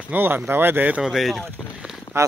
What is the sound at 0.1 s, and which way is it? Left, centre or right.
Speech, right.